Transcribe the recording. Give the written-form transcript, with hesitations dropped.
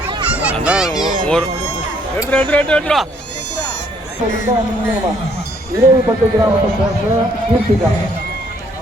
அதான் ஒரு எடுத்துரு எடுத்துரு எடுத்துரு எடுத்துருவா. இரவுப்பட்டு கிராமத்தை சேர்ந்த கீர்த்திகா.